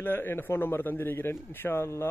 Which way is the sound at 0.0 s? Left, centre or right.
Left.